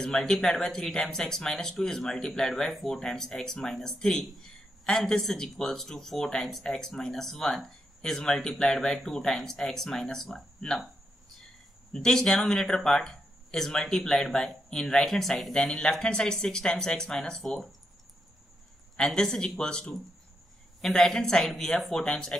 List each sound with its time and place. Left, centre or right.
0.0 s speech: centre
11.9 s speech: centre
18.9 s speech: centre